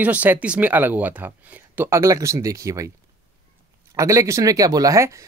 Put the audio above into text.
1937 में अलग हुआ था। तो अगला क्वेश्चन देखिए भाई, अगले क्वेश्चन में क्या बोला है?